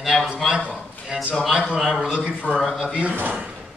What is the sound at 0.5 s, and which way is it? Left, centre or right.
Speech, centre.